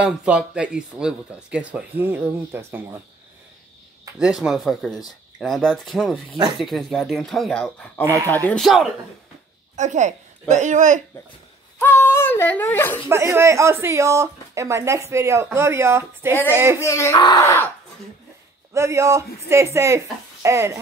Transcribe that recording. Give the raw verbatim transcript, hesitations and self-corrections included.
Dumb fuck that used to live with us. Guess what? He ain't living with us no more. This motherfucker is. And I'm about to kill him if he keeps sticking his goddamn tongue out on my goddamn shoulder. Okay, but, but anyway. Hallelujah. But anyway, I'll see y'all in my next video. Love y'all. Stay safe. Ah! Love y'all. Stay safe. And.